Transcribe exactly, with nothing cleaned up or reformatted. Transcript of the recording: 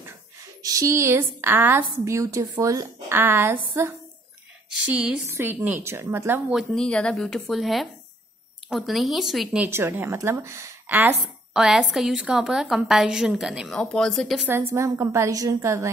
She is as beautiful as she is sweet natured, मतलब वो इतनी ज़्यादा ब्यूटीफुल है उतनी ही स्वीट नेचर्ड है। मतलब एज और एज का यूज कहाँ पर है? कंपैरिजन करने में, और पॉजिटिव सेंस में हम कंपैरिजन कर रहे हैं।